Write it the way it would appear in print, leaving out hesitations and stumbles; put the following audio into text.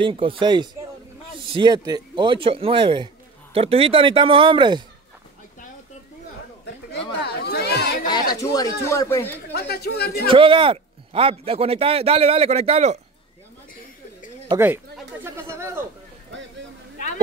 5, 6, 7, 8, 9. Tortuguita, necesitamos hombres. Ahí está Chugar y Chugar, pues. Chugar. Ah, conecta, dale, dale, conectalo. Ok.